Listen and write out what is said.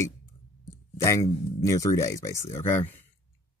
Dang near 3 days, basically, okay?